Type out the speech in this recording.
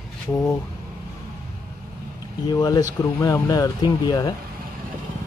वो ये वाले स्क्रू में हमने अर्थिंग दिया है।